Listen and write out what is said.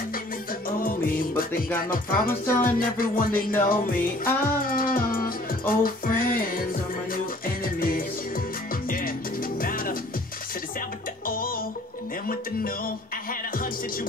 Know me, but they got no problems telling everyone they know me. Ah, old friends are my new enemies. Yeah, nada. Said it's out with the old and then with the new. I had a hunch that you.